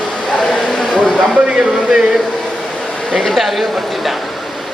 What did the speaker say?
ஒரு தம்பதிகள் வந்து என்கிட்ட அறிமுகப்படுத்திட்டாங்க.